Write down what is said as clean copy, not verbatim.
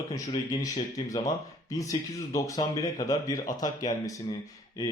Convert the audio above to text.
Bakın şurayı genişlettiğim zaman 1891'e kadar bir atak gelmesini